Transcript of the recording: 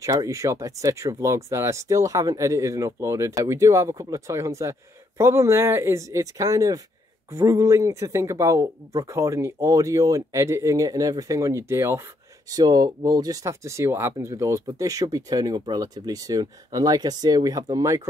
Charity shop, etc. vlogs that I still haven't edited and uploaded. We do have a couple of toy hunts there. Problem there is it's kind of grueling to think about recording the audio and editing it and everything on your day off. So we'll just have to see what happens with those, but this should be turning up relatively soon. And like I say, we have the micro